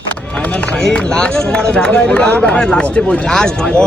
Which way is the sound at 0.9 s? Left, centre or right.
Left.